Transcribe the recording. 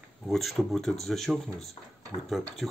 Вот чтобы вот это защелкнулось, вот так.